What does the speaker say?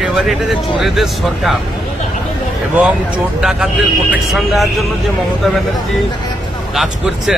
এবারে এটা যে চোরেদের সরকার এবং চোর ডাকাতদের প্রোটেকশন দেওয়ার জন্য যে মমতা ব্যানার্জি কাজ করছেন।